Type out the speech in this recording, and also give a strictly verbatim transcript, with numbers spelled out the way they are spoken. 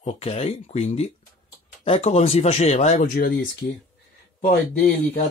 Ok, quindi ecco come si faceva, eh, col giradischi. Poi delicatamente.